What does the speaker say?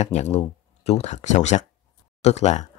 Xác nhận luôn, chú thật sâu sắc. Tức là.